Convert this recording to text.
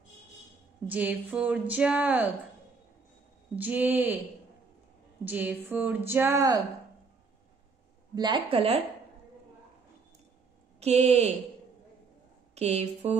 J for jug. J, J for jug. Black color. K, K for